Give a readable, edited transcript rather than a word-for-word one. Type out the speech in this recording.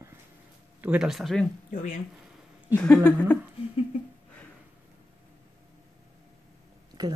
¿Tú qué tal estás? ¿Bien? Yo bien. Sin problema, ¿no?